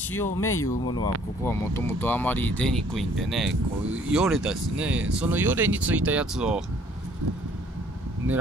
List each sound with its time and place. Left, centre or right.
0.1 s speech: centre